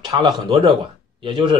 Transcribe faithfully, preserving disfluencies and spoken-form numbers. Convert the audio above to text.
插了很多热管，也就是。